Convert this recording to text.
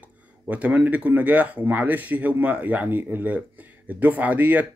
وأتمنى لكم النجاح. ومعلش هما يعني الدفعة ديت.